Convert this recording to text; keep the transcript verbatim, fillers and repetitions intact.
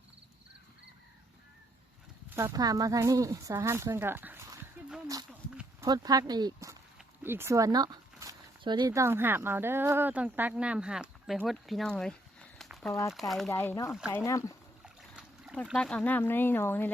ตัดผ่ามาทางนี้สาหัสเพิ่นก็ พดพักอีก อีกส่วนเนาะ ส่วนที่ต้องหาบเอาเด้อต้องตักน้ำหาบไปหดพี่น้องเลย เพราะว่าไก่ใดเนาะไก่น้ำ ต้องตักเอาน้ำในหนองนี่แหละ.